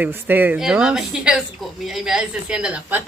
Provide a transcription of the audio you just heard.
De ustedes dos. Es comida y me se siente la pata.